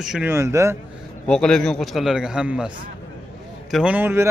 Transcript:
Shuni yo'lida boqiladigan qo'chqorlarga hammasi. Telefon nomer.